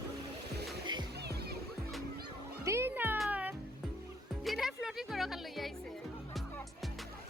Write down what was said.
দিনা, দিনা ফ্লোটিং করে ওখান লইয়া আইছে।